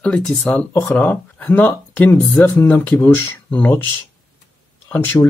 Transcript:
الاتصال أخرى. هنا كاين بزاف منا مكيبغيوش ال notch. غنمشيو.